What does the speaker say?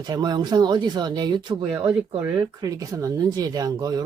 데모 영상 어디서 내 유튜브에 어디 거를 클릭해서 넣는지에 대한 거.